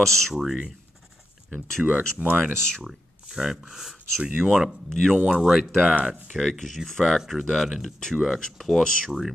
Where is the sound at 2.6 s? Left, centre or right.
Centre.